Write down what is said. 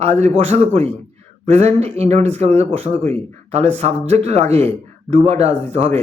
আর যদি প্রশ্ন করি, প্রেজেন্ট ইনডেফিনিট টেন্সকে যদি প্রশ্ন করি, তাহলে সাবজেক্টের আগে ডু বা ডাজ দিতে হবে।